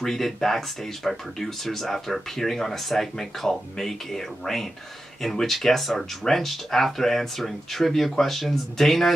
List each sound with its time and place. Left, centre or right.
0.0 s speech: centre